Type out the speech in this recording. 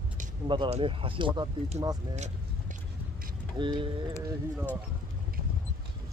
今からね、橋を渡っていきますね。いいな。